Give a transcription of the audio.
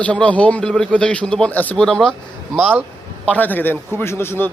আমরা home delivery করে থাকি, সুন্দরবন এসে আমরা মাল পাঠায় থাকি। দেখেন খুবই সুন্দর সুন্দর।